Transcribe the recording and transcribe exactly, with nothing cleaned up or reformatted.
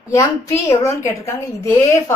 MP எவ்வளோன்னு கேட்டிருக்காங்க. இதே.